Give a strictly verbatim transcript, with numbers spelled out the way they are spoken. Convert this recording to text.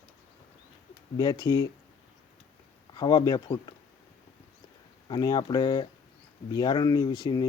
બેથી સવા બે ફૂટ. અને આપણે બિયારણની વિશેની.